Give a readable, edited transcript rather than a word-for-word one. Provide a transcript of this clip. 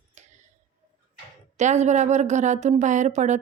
त्याचबरोबर घरातून बाहेर पडत.